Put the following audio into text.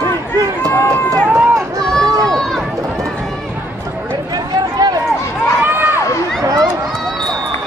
There you go.